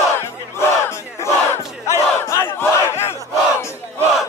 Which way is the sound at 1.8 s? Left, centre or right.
Left.